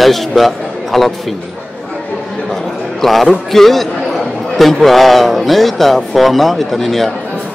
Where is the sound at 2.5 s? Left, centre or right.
Centre.